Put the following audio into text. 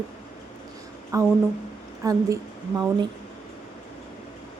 అవును అంది మౌని.